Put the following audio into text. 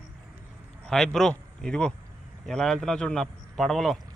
Hi bro, ఇదిగో ఎలా వెళ్తున్నావు చూడు నా పడవలో.